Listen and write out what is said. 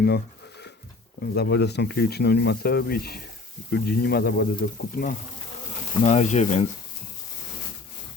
No, za bardzo z tą Kliczyną nie ma co robić. Ludzi nie ma za bardzo do kupna. Na razie, więc.